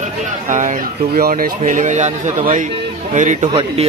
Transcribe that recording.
And to be honest मेले में जाने से तो भाई मेरी तो फटती।